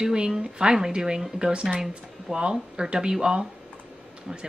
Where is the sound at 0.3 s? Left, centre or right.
Centre.